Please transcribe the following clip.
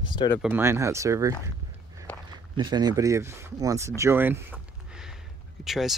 Start up a Minehut server. And if anybody wants to join, we could try